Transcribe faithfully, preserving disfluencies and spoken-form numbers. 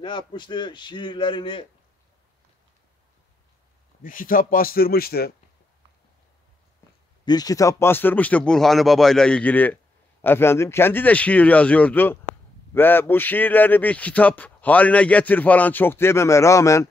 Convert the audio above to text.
Ne yapmıştı? Şiirlerini bir kitap bastırmıştı. Bir kitap bastırmıştı Burhani Baba ile ilgili. Efendim kendi de şiir yazıyordu. Ve bu şiirlerini bir kitap haline getir falan çok dememe rağmen.